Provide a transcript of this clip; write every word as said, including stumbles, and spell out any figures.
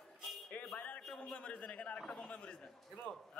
এই বাইরে আরেকটা বোম্বাই মরিচ দেন, এখানে আরেকটা বোম্বাই মরিচ দেন। দেবো।